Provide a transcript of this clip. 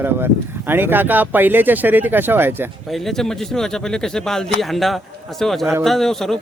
बरोबर. आणि काका, पहिल्याच्या शर्यती कशा व्हायच्या? पहिल्याच्या मजेशीर व्हायच्या. पहिले कसे बालदी, हंडा असं व्हायचं. आता सर्व.